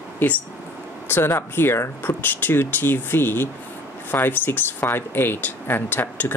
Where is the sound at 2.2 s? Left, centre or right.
Left.